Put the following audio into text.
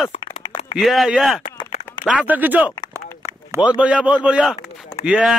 ये लास्ट तक खींचो। बहुत बढ़िया, बहुत बढ़िया। ये।